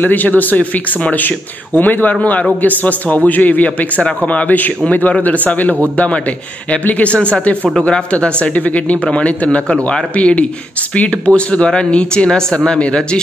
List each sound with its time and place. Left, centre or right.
0.0 s speech: left